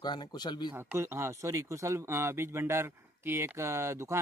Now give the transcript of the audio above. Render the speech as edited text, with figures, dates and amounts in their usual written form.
दुकान है कुशल बीज। हाँ, सॉरी, कुशल बीज भंडार की एक दुकान।